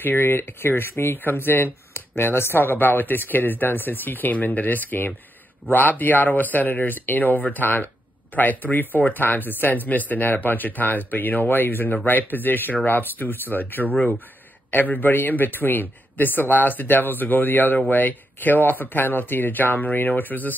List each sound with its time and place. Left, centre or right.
0.0 s a man's voice: left